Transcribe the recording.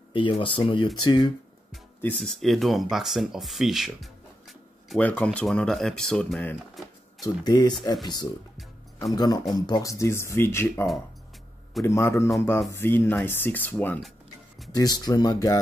Hey, yo, what's on YouTube? This is Edo Unboxing Official. Welcome to another episode, man. Today's episode, I'm gonna unbox this VGR with the model number V961. This streamer got